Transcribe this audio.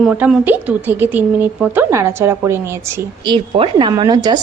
মোটামুটি 2 থেকে 3 মিনিট মতো নাড়াচাড়া করে নিয়েছি। এরপর নামানোর জাস্ট